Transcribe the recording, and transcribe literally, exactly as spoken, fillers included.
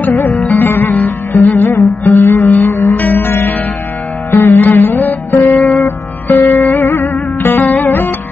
(no speech)